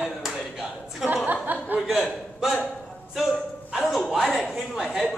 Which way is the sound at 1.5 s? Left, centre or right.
Right.